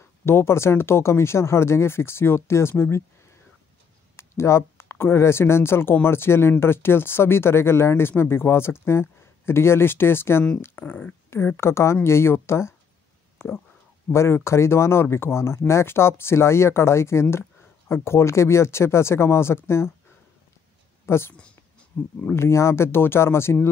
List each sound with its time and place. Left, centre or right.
0.2 s speech: left
4.2 s speech: left
11.2 s speech: left
13.4 s speech: centre
14.1 s speech: left
21.0 s a woman's voice: left
21.9 s speech: centre
22.3 s speech: left